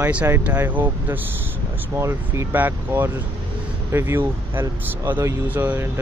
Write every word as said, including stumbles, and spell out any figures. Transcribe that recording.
My side, I hope this small feedback or review helps other user in.